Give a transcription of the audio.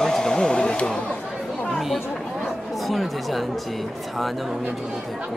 지 너무 오래돼서 이미 손을 대지 않은 지 4년, 5년 정도 됐고.